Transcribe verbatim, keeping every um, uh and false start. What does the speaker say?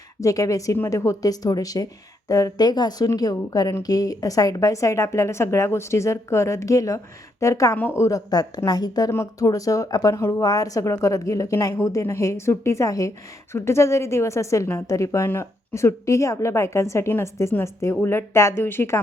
जे काही बेसिनमध्ये होतेच थोडेसे, तर ते घासून घेऊ, कारण की side by side आपल्याला सगळ्या गोष्टी जर करत गेलं तर कामं उरकतात, नाहीतर मग थोडंसं आपण हळूवार सगळं करत गेलं की नाही होऊ दे ना, हे सुट्टीच आहे. सुट्टीचा जरी दिवस असेल ना तरी पण सुट्टी ही आपल्या बायकांसाठी नसतेच नसते, उलट त्या दिवशी काम.